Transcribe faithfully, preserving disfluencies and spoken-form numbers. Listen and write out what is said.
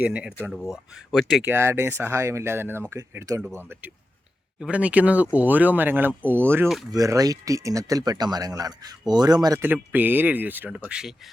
തന്നെ എടുത്തുകൊണ്ട് പോവാം. ഒറ്റയ്ക്ക് ആരുടെയും സഹായമില്ലാതെ തന്നെ നമുക്ക് എടുത്തുകൊണ്ട് പോകാൻ പറ്റും. ഇവിടെ നിൽക്കുന്നത് ഓരോ മരങ്ങളും ഓരോ വെറൈറ്റി ഇനത്തിൽപ്പെട്ട മരങ്ങളാണ്. ഓരോ മരത്തിലും പേരെഴുതി വെച്ചിട്ടുണ്ട്. പക്ഷേ.